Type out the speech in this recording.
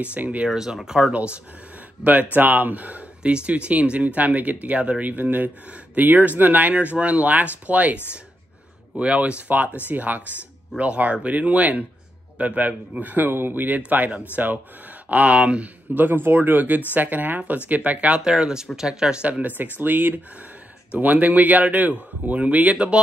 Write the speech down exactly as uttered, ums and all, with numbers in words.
Facing the Arizona Cardinals. But um, these two teams, anytime they get together, even the, the years the Niners were in last place, we always fought the Seahawks real hard. We didn't win, but, but we did fight them. So um, looking forward to a good second half. Let's get back out there. Let's protect our seven to six lead. The one thing we gotta do, when we get the ball,